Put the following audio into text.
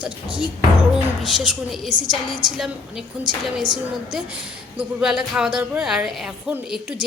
আর কী গরম, বিশ্বাস করুন, এসি চালিয়েছিলাম, অনেকক্ষণ ছিলাম এসির মধ্যে দুপুরবেলা খাওয়া দাওয়ার পরে, আর এখন একটু।